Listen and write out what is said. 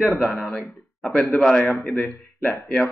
Than ആണ്. അപ്പൊ എന്ത് പറയാം ഇത് അല്ലെ?